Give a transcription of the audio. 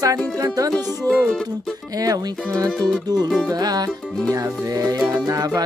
Passarinho cantando solto, é o encanto do lugar. Minha véia na